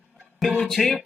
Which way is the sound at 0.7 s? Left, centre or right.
Centre.